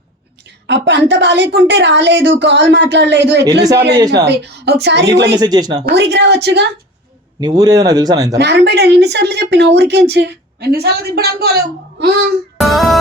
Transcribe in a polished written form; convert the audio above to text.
అప్పుడు అంత బాగాలేకుంటే రాలేదు, కాల్ మాట్లాడలేదు. ఎట్లా ఉంది అని ఎన్నిసార్లు చేసినా? చెప్పి. ఒకసారి ఎన్నిట్లా మెసేజ్ చేసినా? ఊరికి రావచ్చుగా. నీ ఊరేదో నాకు తెలుసా నయనతార? నారాయణపేట ఎన్నిసార్లు చెప్పిన ఊరికేంచి? ఎన్నిసార్లు దింపడానికి పోలేవు. ఆ.